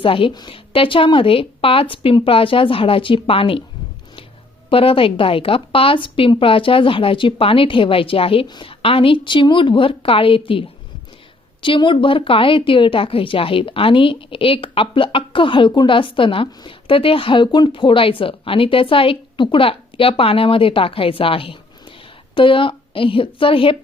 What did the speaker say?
आहे. त्याच्यामध्ये 5 पिंपळाच्या झाडाची पाने, परत एकदा ऐका, 5 पिंपळाच्या झाडाची पाने ठेवायची आहे आणि चिमूटभर काळे तीळ, चिमूटभर काळे तीळ टाकायचे आहेत. आणि एक आपलं अख्खं हळकुंड असतं ना, तर ते हळकुंड फोडायचं आणि त्याचा एक तुकडा या पाण्यामध्ये टाकायचा आहे. तर हे.